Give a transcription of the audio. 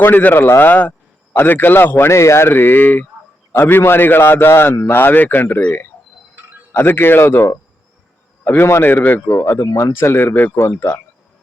ಕೊಂಡಿದಾರಲ್ಲ, ಅದಕ್ಕೆಲ್ಲ ಹೊಣೆ ಯಾರ್ರಿ? ಅಭಿಮಾನಿಗಳಾದ ನಾವೇ ಕಣ್ರಿ. ಅದಕ್ಕೆ ಹೇಳೋದು, ಅಭಿಮಾನ ಇರಬೇಕು, ಅದು ಮನ್ಸಲ್ಲಿ ಇರಬೇಕು ಅಂತ.